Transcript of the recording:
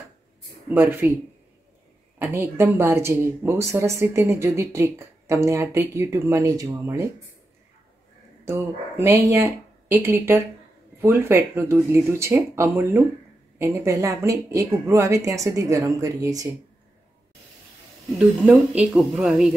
બરફી અને એકદમ બહાર જેવી, બહુ સરસ રીતે ને જુદી ટ્રીક. તમને આ ટ્રીક યુટ્યુબમાં નહીં જોવા મળે. તો મેં અહીંયા 1 લીટર ફૂલ ફેટનું દૂધ લીધું છે અમૂલનું. એને પહેલાં આપણે એક ઉભરો આવે ત્યાં સુધી ગરમ કરીએ છીએ. દૂધનો એક ઉભરો આવી